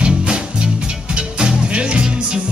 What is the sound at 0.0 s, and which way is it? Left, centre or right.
Music, right.